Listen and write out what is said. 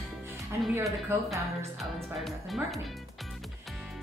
And we are the co-founders of Inspired Method Marketing.